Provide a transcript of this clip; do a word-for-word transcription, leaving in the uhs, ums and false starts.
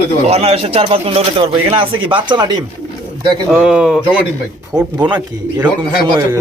অনায়াসে চার পাঁচ ঘন্টা উড়াতে পারবো। এখানে আছে কি বাচ্চা না ডিম? দেখেন, ও, জমা ডিম ভাই। ফুটবো নাকি এরকম সময়? হ্যাঁ, বাচ্চা।